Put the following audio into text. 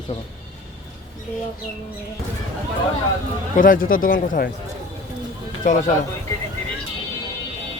চলো। কোথায় জুতার দোকান কোথায়? চলো চলো।